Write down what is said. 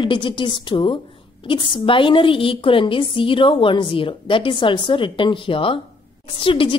Digit is 2. Its binary equivalent is 0 1 0. That is also written here. Next digit